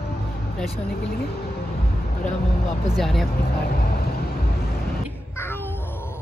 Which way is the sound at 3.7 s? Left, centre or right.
Left.